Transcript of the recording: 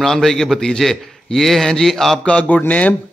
इमरान भाई के भतीजे ये हैं जी। आपका गुड नेम?